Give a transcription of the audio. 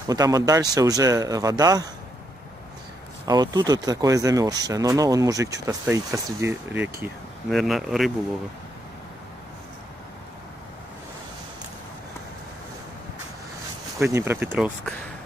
Вот там вот дальше уже вода. А вот тут вот такое замерзшее. Но оно, он мужик что-то стоит посреди реки. Наверное, рыбу ловит. Такой Днепропетровск.